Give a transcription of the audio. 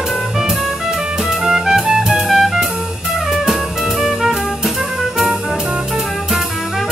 (no speech)